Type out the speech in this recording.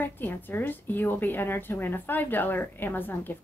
Correct answers, you will be entered to win a $5 Amazon gift.